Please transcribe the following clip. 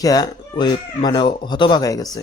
ওই মানে হতবাক হয়ে গেছে।